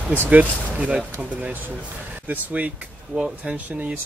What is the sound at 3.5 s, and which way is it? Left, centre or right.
Speech, right.